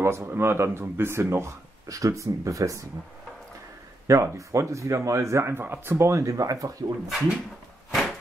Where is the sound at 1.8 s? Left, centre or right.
Right.